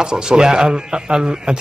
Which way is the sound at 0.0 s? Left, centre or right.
Right.